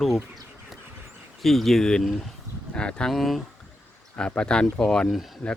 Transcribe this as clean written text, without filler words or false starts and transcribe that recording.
รูป ที่ยืน ทั้ง ประธานพรและ